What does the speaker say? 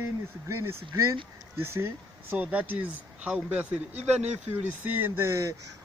It's green, it's green, you see. So that is how Mbeya City. Even if you will see in the